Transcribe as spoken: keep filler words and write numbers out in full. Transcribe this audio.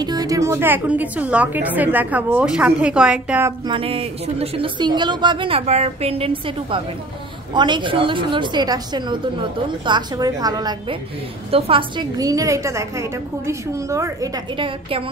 ওয়েটের মধ্যে এখন কিছু লকেট সেট দেখাবো, সাথে কয়েকটা মানে সুন্দর সুন্দর সিঙ্গেলও পাবেন, আবার পেন্ডেন্ট সেটও পাবেন। অনেক সুন্দর সুন্দর সেট আসছে নতুন নতুন, তো আশা করি ভালো লাগবে। তো ফার্স্টে গ্রিনের এটা দেখা, এটা খুবই সুন্দর। এটা এটা কেমন?